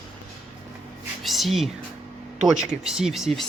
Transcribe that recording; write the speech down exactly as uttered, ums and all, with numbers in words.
Всі точки, всі, всі, всі.